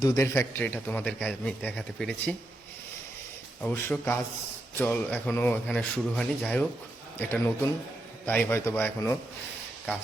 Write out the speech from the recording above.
দুধের ফ্যাক্টরিটা তোমাদেরকে আমি দেখাতে পেরেছি। অবশ্য কাজ এখনও এখানে শুরু হয়নি, যাই হোক এটা নতুন, তাই হয়তো বা এখনও কাজ।